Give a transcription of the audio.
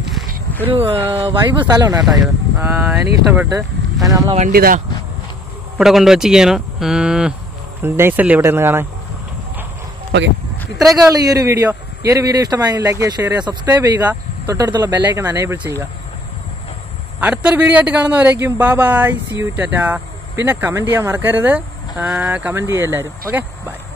ഒരു വൈബ് സ്ഥലമാണ് കേട്ടോ ഇത്. എനിക്കിഷ്ടപ്പെട്ട്. കാരണം നമ്മളെ വണ്ടി ഇതാ ഇവിടെ കൊണ്ട് വച്ചിരിക്കുകയാണ്. നൈസല്ലേ ഇവിടെ നിന്ന് കാണാൻ. ഓക്കെ, ഇത്രയൊക്കെയുള്ള ഈ ഒരു വീഡിയോ. ഈ ഒരു വീഡിയോ ഇഷ്ടമായെങ്കിൽ ലൈക്ക് ചെയ്യുക, ഷെയർ ചെയ്യുക, സബ്സ്ക്രൈബ് ചെയ്യുക, തൊട്ടടുത്തുള്ള bell icon enable ചെയ്യുക. അടുത്തൊരു വീഡിയോ ആയിട്ട് കാണുന്നവരേക്കും bye bye, see you, tata. പിന്നെ കമൻറ്റ് ചെയ്യാൻ മറക്കരുത്, കമൻറ്റ് ചെയ്യുക എല്ലാവരും. Okay, bye.